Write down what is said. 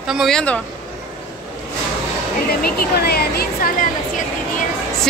Estamos viendo. El de Mickey con Ayalín sale a las 7:10.